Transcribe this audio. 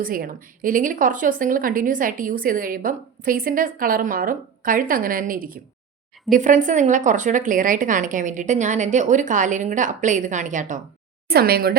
Use ചെയ്യണം. ഇല്ലെങ്കിൽ കുറച്ച് ദിവസം നിങ്ങൾ കണ്ടിന്യൂസ് ആയിട്ട് യൂസ് ചെയ്ത് കഴിയുമ്പം ഫേസിന്റെ കളർ മാറും, കഴുത്ത് അങ്ങനെ തന്നെ ഇരിക്കും. ഡിഫറൻസ് നിങ്ങളെ കുറച്ചുകൂടെ ക്ലിയർ ആയിട്ട് കാണിക്കാൻ വേണ്ടിയിട്ട് ഞാൻ എന്റെ ഒരു കാലിനും കൂടെ അപ്ലൈ ചെയ്ത് കാണിക്കാം കേട്ടോ. ഈ സമയം കൊണ്ട്.